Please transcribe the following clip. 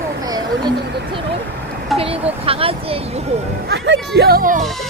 어느 정도 트롤? 그리고 강아지의 유혹. 아, 귀여워.